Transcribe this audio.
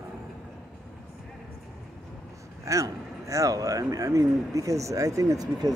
I don't, hell, I mean, because I think it's because.